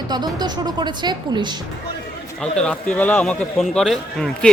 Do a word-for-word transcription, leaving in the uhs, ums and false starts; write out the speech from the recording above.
তদন্ত শুরু করেছে পুলিশ। কালকে রাত্রিবেলা আমাকে ফোন করে। হুম, কে?